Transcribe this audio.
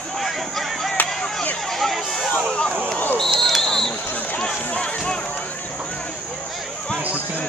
Almost jumped to center. Pass intended.